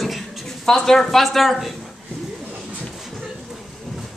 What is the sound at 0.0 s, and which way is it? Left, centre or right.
Speech, centre.